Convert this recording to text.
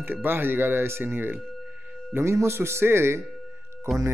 Vas a llegar a ese nivel. Lo mismo sucede con